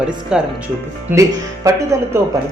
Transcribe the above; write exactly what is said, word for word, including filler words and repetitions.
పరిష్కారం చూపిస్తుంది. పట్టుదలతో పని.